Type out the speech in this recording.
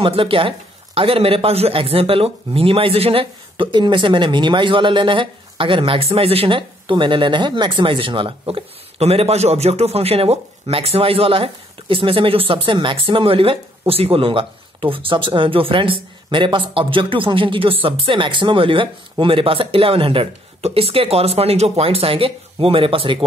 मतलब क्या है, अगर मेरे पास जो एग्जाम्पल हो मिनिमाइजेशन है तो इनमें से मैंने मिनिमाइज वाला लेना है, अगर मैक्सिमाइजेशन है तो मैंने लेना है मैक्सिमाइजेशन वाला। ओके, तो मेरे पास जो ऑब्जेक्टिव फंक्शन है वो मैक्सिमाइज वाला है, तो इसमें से मैं जो सबसे मैक्सिमम वैल्यू है उसी को लूंगा। तो सब जो फ्रेंड्स मेरे पास ऑब्जेक्टिव फंक्शन की जो सबसे मैक्सिमम वैल्यू है वो मेरे पास है 1100, तो इसके कॉरस्पॉन्डिंग जो पॉइंट्स आएंगे वो मेरे पास रिक्वायर्ड।